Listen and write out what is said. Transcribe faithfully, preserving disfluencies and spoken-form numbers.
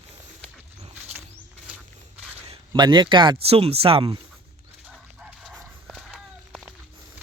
บรรยากาศซุ่มซ่ำ